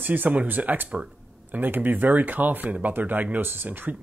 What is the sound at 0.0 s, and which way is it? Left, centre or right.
Speech, right.